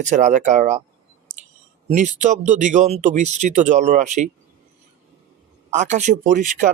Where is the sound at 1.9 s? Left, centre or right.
Right.